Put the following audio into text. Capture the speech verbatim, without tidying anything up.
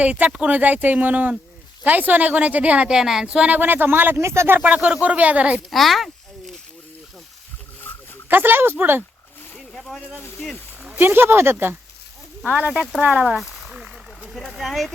चटकून जायचंय म्हणून काही सोन्या गुन्ह्याच्या ध्यानात येणार. सोन्या गुन्ह्याचा मालक नुसता धरपडा करू करू बी आजार आहेत. हा, कसला आहे ऊस पुढं? तीन खेपा होतात का? आला ट्रॅक्टर आला बघा.